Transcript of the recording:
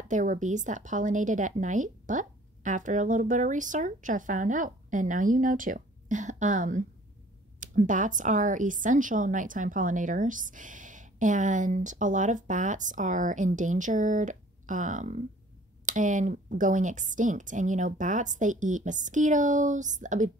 There were bees that pollinated at night, but after a little bit of research, I found out, and now you know too. Bats are essential nighttime pollinators, and a lot of bats are endangered and going extinct. And, you know, bats, they eat mosquitoes. I mean,